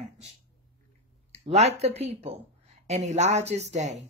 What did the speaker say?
Like the people in Elijah's day.